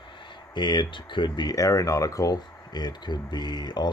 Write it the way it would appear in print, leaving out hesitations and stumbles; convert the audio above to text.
It could be aeronautical. It could be all